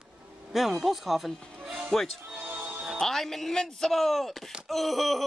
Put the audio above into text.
Yeah, we're both coughing. Wait. I'm invincible!